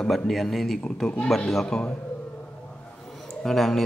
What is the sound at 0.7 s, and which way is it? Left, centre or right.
A man's voice, centre.